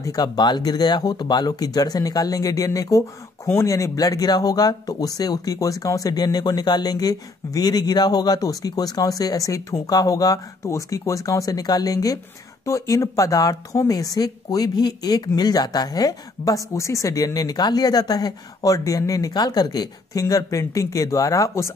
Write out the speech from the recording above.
का बाल गिर गया हो तो बालों की जड़ से निकाल लेंगे डीएनए को, खून यानी ब्लड गिरा होगा तो उससे उसकी कोशिकाओं से डीएनए को निकाल लेंगे, वीर्य गिरा होगा तो उसकी कोशिकाओं से, ऐसे ही थूका होगा तो उसकी कोशिकाओं से निकाल लेंगे। तो इन पदार्थों में से कोई भी एक मिल जाता है, बस उसी से डीएनए निकाल लिया जाता है और डीएनए निकाल करके फिंगर प्रिंटिंग के द्वारा उस